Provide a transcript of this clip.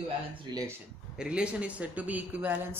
Equivalence relation. A relation is said to be equivalence.